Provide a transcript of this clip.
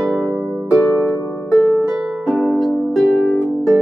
(no speech)